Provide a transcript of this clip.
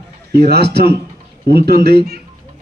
ఈ రాష్ట్రం ఉంటుంది.